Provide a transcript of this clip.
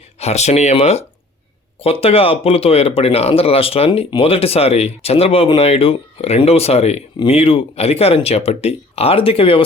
హర్షణీయమా? కొత్తగా అప్పులతో ఏర్పడిన ఆంధ్ర రాష్ట్రాన్ని మొదటిసారి చంద్రబాబు నాయుడు, రెండవసారి మీరు అధికారం చేపట్టి ఆర్థిక వ్యవస్థ.